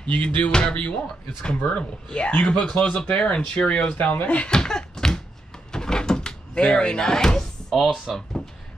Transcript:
You can do whatever you want. It's convertible. Yeah. You can put clothes up there and Cheerios down there. Very nice. Awesome.